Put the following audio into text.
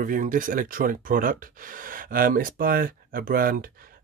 Reviewing this electronic product. It's by a brand.